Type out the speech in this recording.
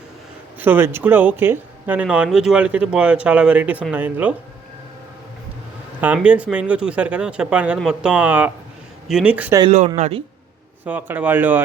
So veg కూడా okay, కానీ non veg వాళ్ళకైతే చాలా వెరైటీస్ ఉన్నాయి ఇందులో. అంబియన్స్ మెయిన్గా చూసారు కదా, చెప్పాను కదా మొత్తం యూనిక్ స్టైల్లో ఉన్నది. సో అక్కడ వాళ్ళు.